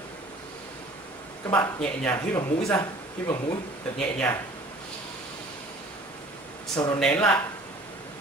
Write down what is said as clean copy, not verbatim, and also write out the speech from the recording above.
Các bạn nhẹ nhàng hít vào mũi ra, hít vào mũi thật nhẹ nhàng. Sau đó nén lại.